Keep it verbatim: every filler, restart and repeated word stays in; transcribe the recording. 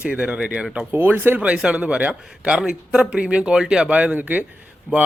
ചെയ്തു തരാൻ റെഡിയാണ് കേട്ടോ. ഹോൾസെയിൽ പ്രൈസ് ആണെന്ന് പറയാം. കാരണം ഇത്ര പ്രീമിയം ക്വാളിറ്റി അബായ നിങ്ങൾക്ക്.